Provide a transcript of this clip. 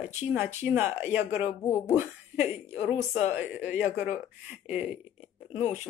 Чина, Чина, я говорю, bu руса, я говорю, ну, в общем.